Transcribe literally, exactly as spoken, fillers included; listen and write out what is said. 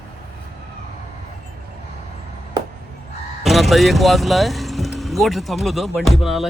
पण आता एक वाजलाय, गोठ थांबलो होतो, बंटी पण आलाय.